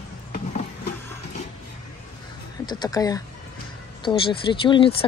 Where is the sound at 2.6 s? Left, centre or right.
Centre.